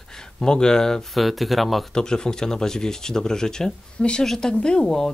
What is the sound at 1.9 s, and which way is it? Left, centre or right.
Speech, centre.